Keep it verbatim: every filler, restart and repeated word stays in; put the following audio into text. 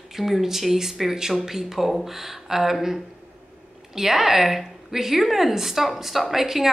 community, spiritual people. Um, yeah, we're humans. Stop, stop making